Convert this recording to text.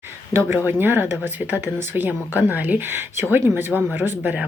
Доброго дня, рада вас вітати на своєму каналі. Сьогодні ми з вами розберемо